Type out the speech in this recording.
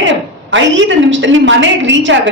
5 ನಿಮಿಷದಲ್ಲಿ ಮನೆಗೆ ರೀಚ್ ಆಗ.